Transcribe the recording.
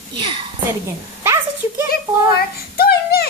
Yeah. Say it again. That's what you get for doing this.